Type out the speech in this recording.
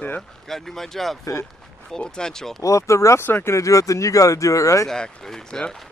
Got to do my job, full potential. Well, if the refs aren't going to do it, then you got to do it, right? Exactly.